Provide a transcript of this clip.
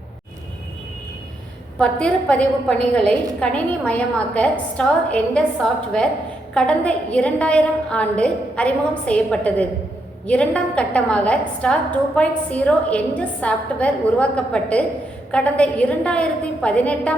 பத்திரப்பதிவு பணிகளை கணினி மயமாக்க ஸ்டார் என்ற சாஃப்ட்வேர் கடந்த 2000 ஆண்டு அறிமுகம் செய்யப்பட்டது. இரண்டாம் கட்டமாக ஸ்டார் 2.0 என்ற சாஃப்ட்வேர் உருவாக்கப்பட்டு கடந்த 2018ஆம்.